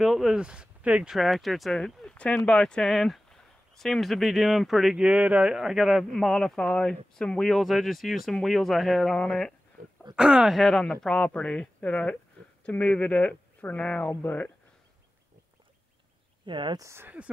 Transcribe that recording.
Built this pigg tractor. It's a 10 by 10. Seems to be doing pretty good. I gotta modify some wheels. I just used some wheels I had on it. I had on the property that I to move it at for now, but yeah, it's